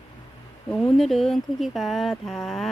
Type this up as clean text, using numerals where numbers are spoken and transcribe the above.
오늘은 크기가 다